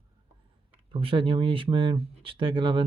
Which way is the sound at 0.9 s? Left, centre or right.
Right.